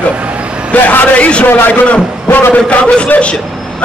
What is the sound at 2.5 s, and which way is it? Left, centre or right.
Speech, left.